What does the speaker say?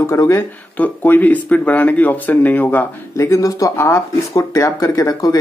करोगे तो कोई भी स्पीड बढ़ाने की ऑप्शन नहीं होगा। लेकिन दोस्तों आप इसको टैप करके रखोगे।